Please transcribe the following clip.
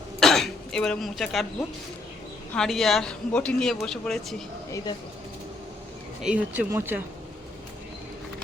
এবারে মোচা কাটবো। হাঁড়ি আর বটি নিয়ে বসে পড়েছি। এই দেখো, এই হচ্ছে মোচা।